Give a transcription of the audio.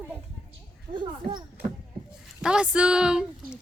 Tabassum.